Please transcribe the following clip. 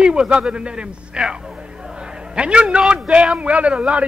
He was other than that himself. And you know damn well that a lot of